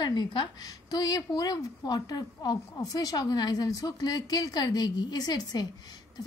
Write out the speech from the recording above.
करने का, तो ये पूरे water fish organisms को किल कर देगी एसिड से।